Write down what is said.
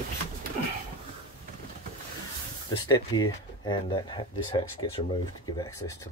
The step here and that this hatch gets removed to give access to